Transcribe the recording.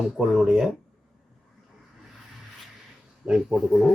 கோலினுடைய line போட்டுக்கணும்.